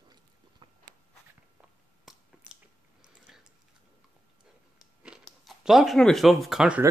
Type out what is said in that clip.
Vlog's gonna be so contradictory.